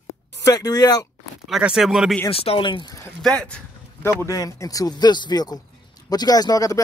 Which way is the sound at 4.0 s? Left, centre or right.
Left.